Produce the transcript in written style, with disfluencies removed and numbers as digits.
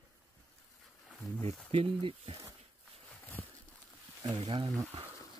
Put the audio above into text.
I mirtilli regalano.